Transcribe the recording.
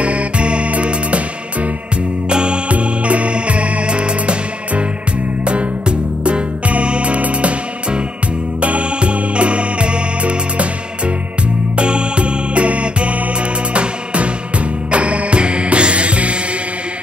(no speech)